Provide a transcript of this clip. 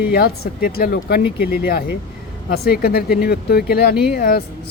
याच सत्तेतल्या लोकांनी केलेली आहे, असं एकंदरीत त्यांनी वक्तव्य केलं आणि.